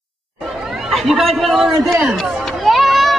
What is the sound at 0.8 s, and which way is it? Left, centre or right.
Chatter, centre.